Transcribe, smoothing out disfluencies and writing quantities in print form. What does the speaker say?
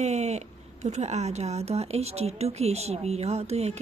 ရုပ်ထွက်အားကြတော့ HD 2K ရှိပြီးတော့သူ့ရဲ့